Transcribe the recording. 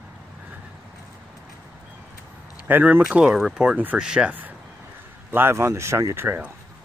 Henry McClure reporting for Chef, live on the Shunga Trail.